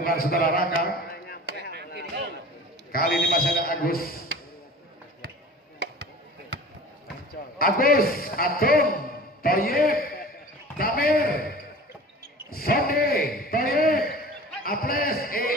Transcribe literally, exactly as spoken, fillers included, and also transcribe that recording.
Saudara Raka. Kali ini masih ada Agus. Agus, Atung, Toyib, Tamir, Sonde, Toyib, Aples, E.